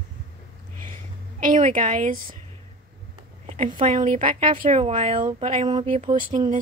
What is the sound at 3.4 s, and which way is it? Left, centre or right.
A woman's voice, right.